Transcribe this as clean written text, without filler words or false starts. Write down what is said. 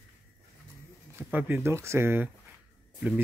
C'est pas bien. Donc, c'est le.